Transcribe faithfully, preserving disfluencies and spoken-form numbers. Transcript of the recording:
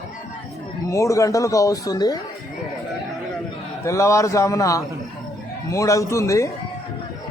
మూడు గంటలు కావస్తుంది. తెల్లవారుజామున మూడు అవుతుంది.